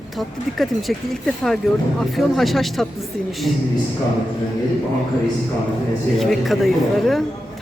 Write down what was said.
Tatlı dikkatimi çekti. İlk defa gördüm. Afyon haşhaş tatlısıymış. İzmir istikametinden gelip Ankara istikametine seyahat Ekmek kadayıfları.